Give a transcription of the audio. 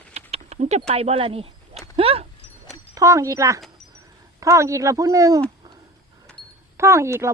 มันจะไปบ่ล่ะนี่ ฮะ ท้องอีกล่ะ ท้องอีกละผู้หนึ่ง ท้องอีกละ